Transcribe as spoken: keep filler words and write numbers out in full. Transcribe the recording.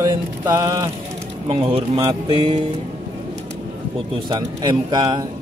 Pemerintah menghormati putusan M K.